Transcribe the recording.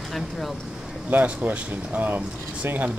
I'm thrilled. Last question. Seeing how the